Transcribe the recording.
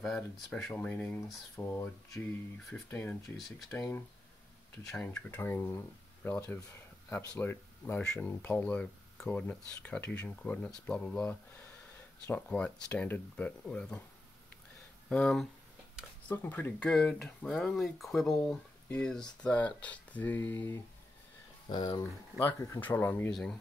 I've added special meanings for G15 and G16 to change between relative, absolute, motion, polar coordinates, Cartesian coordinates, blah blah blah. It's not quite standard, but whatever. It's looking pretty good. My only quibble is that the microcontroller I'm using,